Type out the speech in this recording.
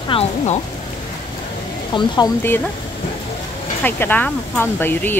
ថោកណោះធំធំទៀតណាខៃក្តារ1ផោន8រៀល។